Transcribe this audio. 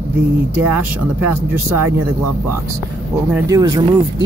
the dash on the passenger side near the glove box. What we're going to do is remove